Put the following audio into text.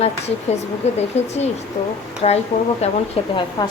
বানাচ্ছি, ফেসবুকে দেখেছি, তো ট্রাই করব কেমন খেতে হয়। ফার্স্ট।